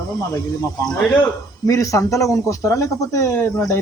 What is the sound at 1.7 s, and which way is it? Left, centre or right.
Speech, left.